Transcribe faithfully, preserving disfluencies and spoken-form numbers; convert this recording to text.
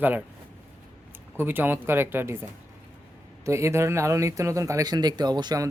Colour, খুবই চমৎকার একটা ডিজাইন। তো এই ধরনের আরও নিত্য নতুন কালেকশন দেখতে অবশ্যই আমাদের।